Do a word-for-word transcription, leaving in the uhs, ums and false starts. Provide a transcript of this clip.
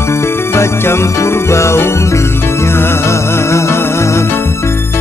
bacampur bau minyak.